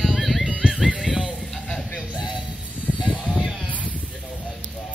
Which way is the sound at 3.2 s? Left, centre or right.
Right.